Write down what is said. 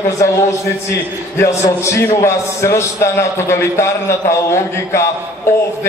Заложници ја сочинува сржта на тоталитарната логика овде.